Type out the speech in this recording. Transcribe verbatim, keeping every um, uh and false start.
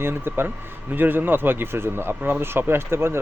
নিয়ে নিতে পারেন নিজের জন্য অথবা গিফটের জন্য। আপনারা আমাদের শপে আসতে পারেন।